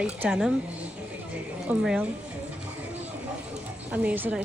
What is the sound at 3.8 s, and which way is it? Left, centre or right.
Speech, centre.